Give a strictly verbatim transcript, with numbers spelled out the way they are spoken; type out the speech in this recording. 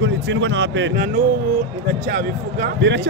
Itsindwa na A P R. Na n'ubu ndacyabivuga.